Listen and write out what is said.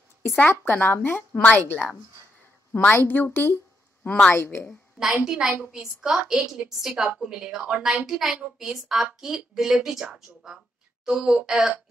इस ऐप का नाम है MyGlamm, my beauty my way. 99 rupees का एक लिपस्टिक आपको मिलेगा और 99 रुपीज आपकी डिलीवरी चार्ज होगा। तो।